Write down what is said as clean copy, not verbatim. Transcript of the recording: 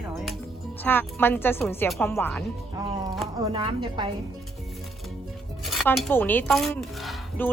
เหรอ ใช่ มันจะสูญเสียความหวาน อ๋อ เออ น้ำจะไป ตอนปลูกนี้ต้องดู